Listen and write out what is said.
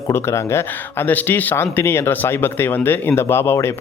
கொடுக்குறாங்க. அந்த ஸ்ரீ சாந்தினி என்ற சாய் பக்தை வந்து இந்த பாபாவுடைய